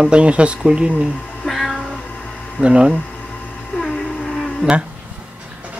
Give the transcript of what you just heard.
Kanta niyo sa school yun eh. Ganon? Na?